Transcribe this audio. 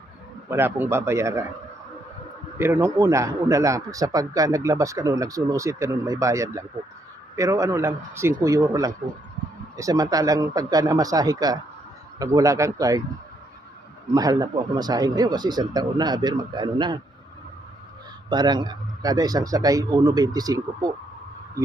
Wala pong babayaran. Pero nung una, una lang, sa pagka naglabas ka nun, nagsulosit ka nun, may bayad lang po. Pero ano lang, 5 euro lang po. Eh samantalang pagka namasahe ka, pag wala kang card, mahal na po ang pamasahe ngayon kasi isang taon na, aber magkano na. Parang kada isang sakay, 1.25 po.